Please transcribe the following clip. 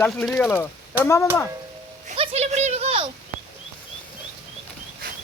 জাল লিভে গেল। এ মা মা মা। ও ছেলে পড়ে যাবে গো।